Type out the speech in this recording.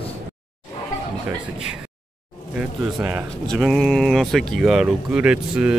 2階席。ですね、自分の席が6列。